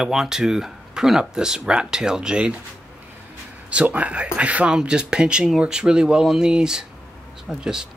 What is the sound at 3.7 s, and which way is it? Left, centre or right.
Speech, centre.